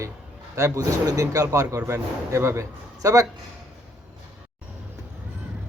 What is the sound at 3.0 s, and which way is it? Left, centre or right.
Speech, right.